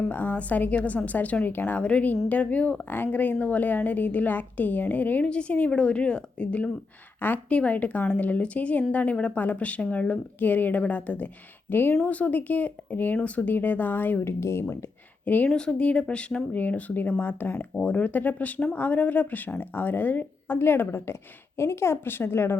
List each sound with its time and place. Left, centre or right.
0.0 s speech: left
15.4 s speech: centre; by 22.5 s left